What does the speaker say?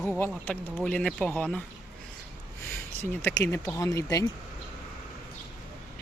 Торгувала так доволі непогано. Сьогодні такий непоганий день.